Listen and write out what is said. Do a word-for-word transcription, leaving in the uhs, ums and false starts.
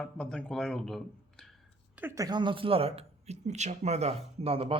Çarpmadan kolay olduğu tek tek anlatılarak ritmik çarpmada da.